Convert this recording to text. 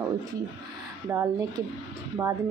डालने के बाद में।